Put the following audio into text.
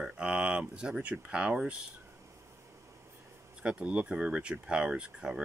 Is that Richard Powers? It's got the look of a Richard Powers cover.